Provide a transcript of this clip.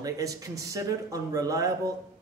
Is considered unreliable.